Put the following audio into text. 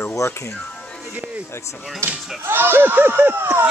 Working. Excellent.